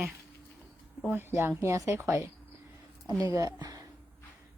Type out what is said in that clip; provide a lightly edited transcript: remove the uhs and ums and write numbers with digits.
โอ้ย ยางเหี่ยใส่ข่อย อันนี้ก็